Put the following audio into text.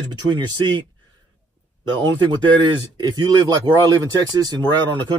Between your seat. The only thing with that is if you live like where I live in Texas and we're out on the country,